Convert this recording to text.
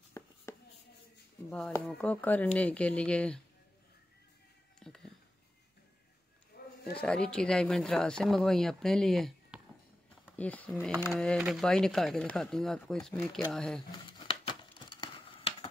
बालों को करने के लिए। ये सारी चीज़ें मैंने दराज से मंगवाई हैं अपने लिए। इसमें है, डब्बा ही निकाल के दिखाती हूँ आपको इसमें क्या है।